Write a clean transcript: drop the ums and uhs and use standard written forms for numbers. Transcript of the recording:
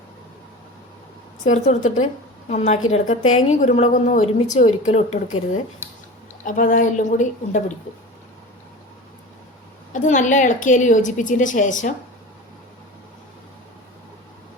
ചേർത്ത് കൊടുത്തിട്ട് നന്നാക്കിയിട്ടെടുക്കുക. തേങ്ങയും കുരുമുളകൊന്നും ഒരുമിച്ച് ഒരിക്കലും ഇട്ടെടുക്കരുത്. അപ്പോൾ അതെല്ലാം കൂടി ഉണ്ട പിടിക്കും. അത് നല്ല ഇളക്കിയതിൽ യോജിപ്പിച്ചതിന്റെ ശേഷം.